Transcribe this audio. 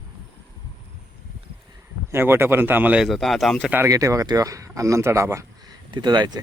या गोट्यापर्यंत आम्हाला यायचं होतं. आता आमचं टार्गेट आहे बघा, तेव्हा अण्णांचा ढाबा, तिथं जायचं आहे.